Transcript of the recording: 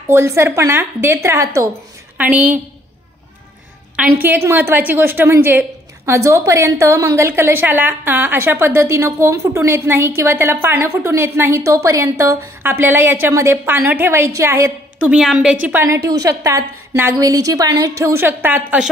ओलसरपणा देत राहतो. आणि आणखी एक महत्त्वाची गोष्ट म्हणजे जोपर्यंत मंगल कलशाला अशा पद्धतीनं कोंब फुटून येत नाही किंवा त्याला पानं फुटून येत नाही तोपर्यंत आपल्याला याच्यामध्ये पानं ठेवायची आहेत. तुम्ही आंब्याची पानं ठेवू शकतात, नागवेलीची पानं ठेवू शकतात,